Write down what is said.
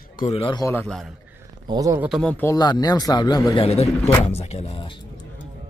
Ko'ringlar holatlarini. Hozir orqa tomon pollarini ham sizlar bilan birgalikda ko'ramiz, akalar.